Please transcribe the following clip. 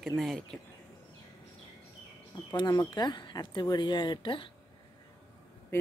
ക്കുന്നതായിരിക്കും. അപ്പോൾ നമുക്ക് അടുത്ത വീഡിയോ ആയിട്ട്.